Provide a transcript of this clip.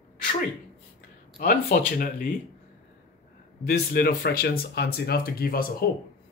3. Unfortunately, these little fractions aren't enough to give us a whole.